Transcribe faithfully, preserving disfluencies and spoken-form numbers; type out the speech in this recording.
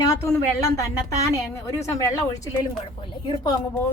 അതിനകത്തുനിന്ന് വെള്ളം തന്നെത്താനെ അങ്ങ് ഒരു ദിവസം വെള്ളം ഒഴിച്ചില്ലെങ്കിലും കുഴപ്പമില്ല, ഈർപ്പം അങ്ങ് പോകും.